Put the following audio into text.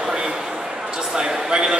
Pretty just like regular.